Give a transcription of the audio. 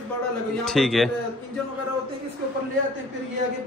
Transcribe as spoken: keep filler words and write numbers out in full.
बड़ा लगा यहाँ। ठीक है। इंजन वगैरह होते हैं, इसके ऊपर ले आते हैं, फिर ये आगे।